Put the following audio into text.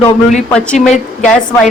Dombivli पश्चिमेत gas Vahini.